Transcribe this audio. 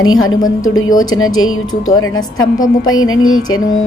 అని హనుమంతుడు యోచన చేయుచు తోరణ స్తంభము పైన నిల్చెను.